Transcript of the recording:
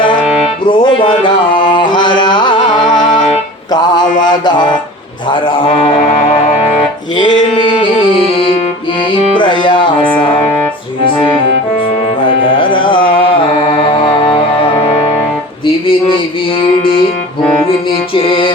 బ్రోవగాహరా కావగా ధరా ఏమి ఈ ప్రయాస శ్రీ శ్రీ కుసుమధరా. దివిని వీడి భూమిని.